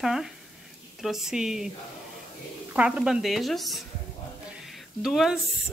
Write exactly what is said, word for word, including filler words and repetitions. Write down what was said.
Tá? Trouxe quatro bandejas. Duas.